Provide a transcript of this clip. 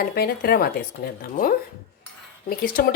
దానిపైన తిరమాత వేసుకునేద్దాము. మీకు ఇష్టం ఉంటే.